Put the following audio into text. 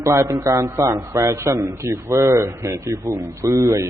กลายเป็นการสร้างแฟชั่นที่เฟ้อที่ฟุ่มเฟือย